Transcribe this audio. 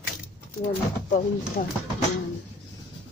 1 pound pa. Yan.